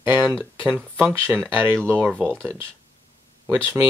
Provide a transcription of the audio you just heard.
and can function at a lower voltage, which means